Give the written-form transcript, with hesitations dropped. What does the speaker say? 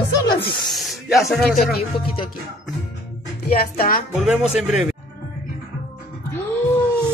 Solo así. Ya, un poquito aquí, un poquito aquí. Ya está. Volvemos en breve.